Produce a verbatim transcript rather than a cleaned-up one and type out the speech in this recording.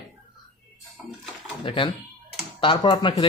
দেখেন, তারপর আপনাকে।